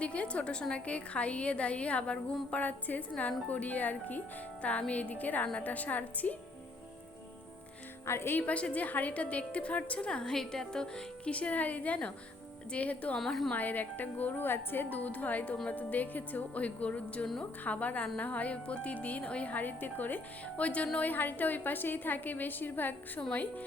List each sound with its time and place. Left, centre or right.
0.0 s a woman's voice: left
8.0 s speech: left
8.4 s speech: left
10.1 s a woman's voice: centre
11.3 s speech: left
13.1 s a woman's voice: centre
13.5 s a woman's voice: left
21.0 s a woman's voice: left